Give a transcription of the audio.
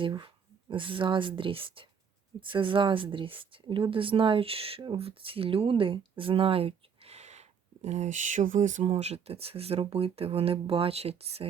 Заздрість. Це заздрість. Люди знають, ці люди знають, що ви зможете це зробити. Вони бачать це.